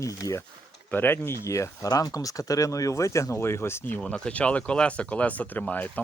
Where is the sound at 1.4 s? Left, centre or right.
Left.